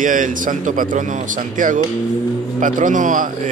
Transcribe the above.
Día del Santo Patrono Santiago, patrono